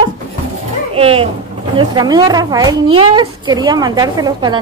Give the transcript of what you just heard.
Nuestro amigo Rafael Nieves quería mandárselos para